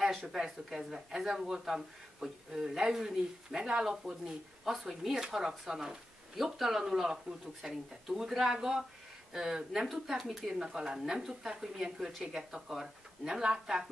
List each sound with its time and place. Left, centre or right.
0.0 s a sound: centre
0.4 s speech: centre
4.2 s speech: centre